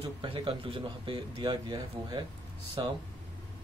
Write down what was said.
जो पहले कंक्लूजन वहाँ पे दिया गया है वो है सम।